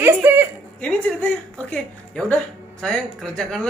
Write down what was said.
Istri. Ini ceritanya. Oke, ya udah, sayang kerjakanlah.